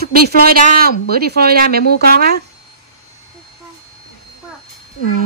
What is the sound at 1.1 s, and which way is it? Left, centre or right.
Speech, right.